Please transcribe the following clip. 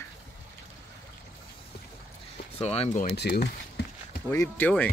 So I'm going to, what are you doing?